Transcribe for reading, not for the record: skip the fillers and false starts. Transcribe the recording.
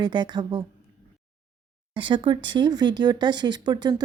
দেখাবো। আশা করছি ভিডিওটা শেষ পর্যন্ত।